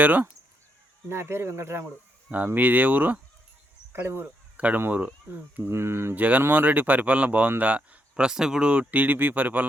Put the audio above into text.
పేరు? నా పేరు వెంకటరాముడు. మీదే ఊరు? కడుమూరు. కడుమూరు. జగన్మోహన్ రెడ్డి పరిపాలన బాగుందా? ప్రస్తుతం ఇప్పుడు టీడీపీ పరిపాలన.